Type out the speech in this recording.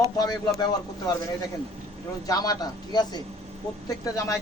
সবভাবে এগুলো ব্যবহার করতে পারবেন। এই দেখেন, এটা হলো জামাটা, ঠিক আছে? প্রত্যেকটা জামা।